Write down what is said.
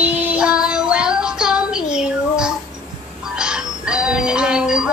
I welcome you. Learn and